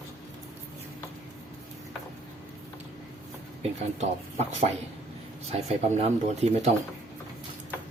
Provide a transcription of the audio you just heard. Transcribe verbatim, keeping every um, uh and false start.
เป็นการต่อปลั๊กไฟ สายไฟปั๊มน้ำโดยที่ไม่ต้อง